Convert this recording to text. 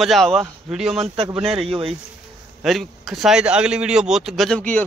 मजा आवा, वीडियो में अंत तक बने रहियो भाई। अरे शायद अगली वीडियो बहुत गजब की और।